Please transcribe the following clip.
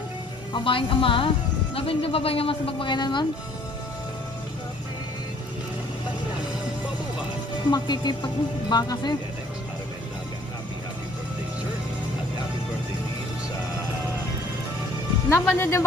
Babaeng ama. Labi di babaeng ama sa bagpagay naman. Makikipag baka sa'yo. Happy, happy birthday, sir. At happy birthday din sa Napan niya.